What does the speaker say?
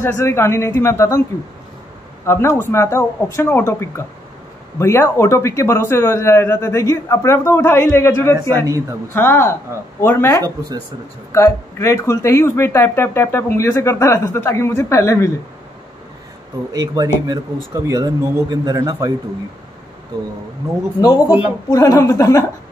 Processor की कहानी नहीं थी, मैं बताता हूँ क्यों। अब ना उसमें आता है ऑप्शन ऑटोपिक का, भैया ऑटोपिक के भरोसे रह जाते थे कि अपने आप तो उठा ही लेगा, जरूरत क्या है? नहीं था कुछ। हाँ, और मैं उसका प्रोसेसर अच्छा क्रेट खुलते ही उसमें tap tap tap tap उंगलियों से करता रहता था ताकि मुझे पहले मिले। तो एक बार मेरे को उसका भी याद है, नोवो के अंदर है ना फाइट होगी, तो नोवो को पूरा नाम बताना।